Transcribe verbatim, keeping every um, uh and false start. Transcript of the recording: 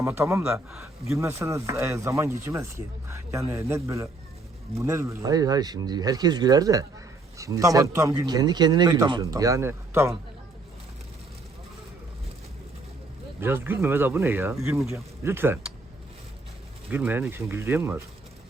Ama tamam da gülmezseniz e, zaman geçmez ki. Yani net böyle. Bu ne böyle? Hayır hayır, şimdi herkes güler de. Şimdi sen Tamam, tamam, gülmüyorum. kendi kendine gülüyorsun. Peki, tamam, tamam. Yani Tamam. biraz gül Mehmet abi, bu ne ya? Gülmeyeceğim. Lütfen. Gülmeyen için güldüğüm var.